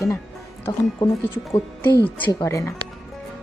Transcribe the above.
না, তখন কোনো কিছু করতেই ইচ্ছে করে না।